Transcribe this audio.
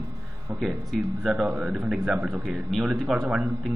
Okay, see, these are different examples. Okay, Neolithic also one thing.